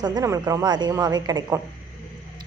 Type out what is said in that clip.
வந்து நம்மளுக்கு ரொம்ப அதிகமாகவே கிடைக்கும்.